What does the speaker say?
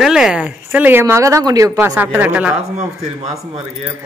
சொல்லு சொல்லு, என் மக தான் கொண்டு வைப்பா சாப்பிட்ட தட்டெல்லாம். மாசமா சரி, மாசமா இருக்கே.